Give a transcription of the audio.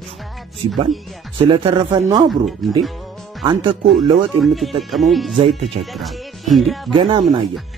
ሲባል ስለተረፈን ነዋ bro። እንዴ አንተ እኮ ለወጥ የምትጠቀመውን ዘይት ተቸግራል እንዴ? ገና ምን አየህ?